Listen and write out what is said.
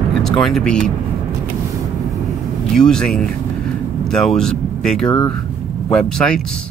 It's going to be using those bigger websites.